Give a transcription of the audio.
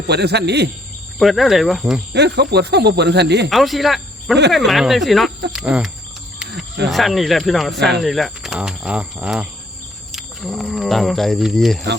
เปิดจังซั่นดิ เปิดได้เลยวะ เอ้ย เขาเปิดซองบ่เปิดจังซั่นดิ เอาสิละ มันเคยหมานจังซี่เนาะ เออ สั่นอีกแล้วพี่น้อง สั่นอีกแล้ว เอา เอา เอา ตั้งใจดีๆ เอา